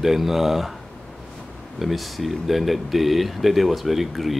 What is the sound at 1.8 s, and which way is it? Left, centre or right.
Speech, centre.